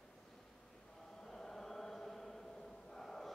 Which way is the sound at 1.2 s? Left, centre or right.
Centre.